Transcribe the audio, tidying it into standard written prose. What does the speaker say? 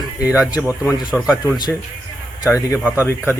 এই রাজ্যে বর্তমান যে সরকার চলছে, চারিদিকে ভাতা ভিক্ষা।